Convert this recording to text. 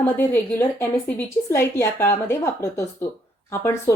मध्ये regular MSEBचीच light या काळामध्ये वापरत असतो आपण.